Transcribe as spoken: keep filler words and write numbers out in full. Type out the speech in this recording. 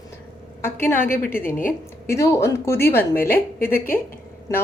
ಅಕ್ಕಿನ ಹಾಗೆ ಬಿಟ್ಟಿದ್ದೀನಿ. ಇದು ಒಂದು ಕುದಿ ಬಂದಮೇಲೆ ಇದಕ್ಕೆ ನಾವು.